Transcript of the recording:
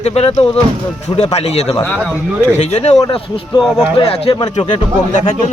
পেলে তো ও তো ছুটে পালিয়ে যেতে পারত, সেই জন্য ওটা সুস্থ অবস্থায় আছে, মানে চোখে একটু কম দেখার জন্য।